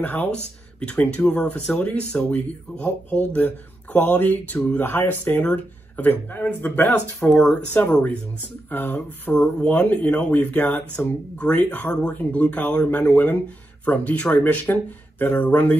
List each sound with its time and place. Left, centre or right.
0.0 s speech: left
4.7 s speech: left
7.2 s speech: centre
7.7 s speech: left